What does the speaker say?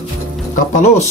Kapalos.